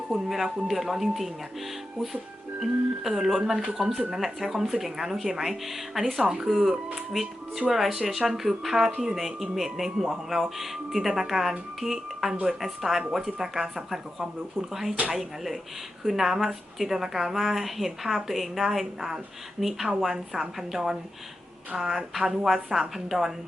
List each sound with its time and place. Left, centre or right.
0.1 s a woman's voice: centre
2.6 s a woman's voice: centre
6.2 s a woman's voice: right